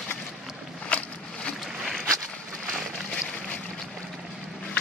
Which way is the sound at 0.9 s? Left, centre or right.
Left.